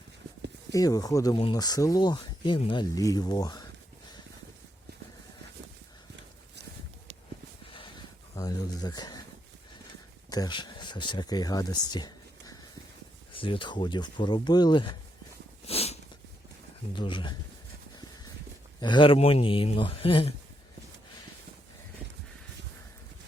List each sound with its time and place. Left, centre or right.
0.7 s speech: centre
8.4 s a sound: centre
10.2 s speech: centre
15.6 s a sound: left
16.9 s speech: centre
18.8 s speech: centre